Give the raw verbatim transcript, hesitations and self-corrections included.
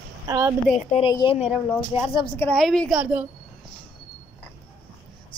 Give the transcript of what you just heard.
आप देखते रहिए मेरा व्लॉग यार, सब्सक्राइब भी कर दो।